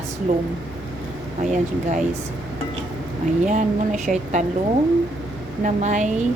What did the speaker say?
Aslom. Ayan siya, guys. Ayan, muna siya talong na may